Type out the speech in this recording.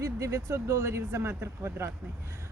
Від 900 доларів за метр квадратний.